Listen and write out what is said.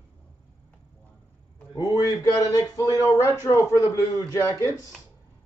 We've got a Nick Foligno retro for the Blue Jackets.